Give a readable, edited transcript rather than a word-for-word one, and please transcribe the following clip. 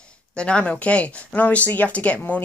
then I'm okay. And obviously you have to get money.